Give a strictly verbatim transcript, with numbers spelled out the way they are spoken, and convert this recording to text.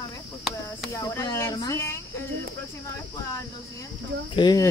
Pues, si ahora di el cien, la próxima vez puedo dar doscientos. Sí.